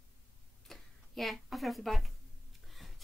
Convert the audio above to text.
Yeah, I fell off the bike.